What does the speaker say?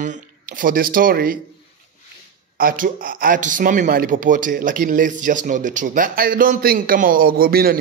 For the story, hatusimami mahali popote, lakini let's just know the truth. Na I don't think kama Oga Obinna ni.